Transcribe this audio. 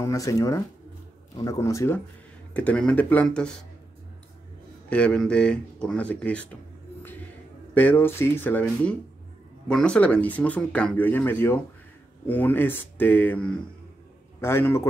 Una señora, una conocida, que también vende plantas. Ella vende coronas de Cristo. Pero sí, se la vendí. Bueno, no se la vendí, hicimos un cambio. Ella me dio un, ay, no me acuerdo.